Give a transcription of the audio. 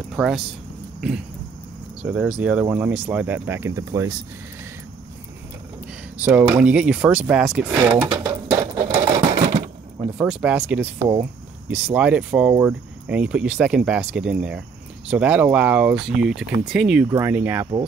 Press. So there's the other one. Let me slide that back into place. So when you get your first basket full, when the first basket is full, you slide it forward and you put your second basket in there. So that allows you to continue grinding apples.